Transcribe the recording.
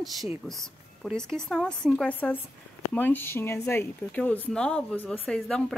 Antigos. Por isso que estão assim com essas manchinhas aí, porque os novos vocês dão pra